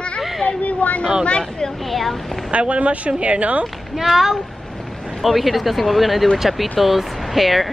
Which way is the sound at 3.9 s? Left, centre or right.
Centre.